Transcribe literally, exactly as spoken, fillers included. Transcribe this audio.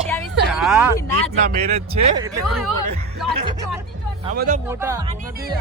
કે હા, દીપના મેરેજ છે એટલે કરવું પડે. આ બધા મોટા નથી.